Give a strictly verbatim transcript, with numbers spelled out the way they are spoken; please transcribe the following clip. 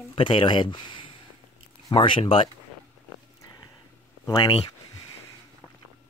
Potato Head. Martian Butt. Lanny.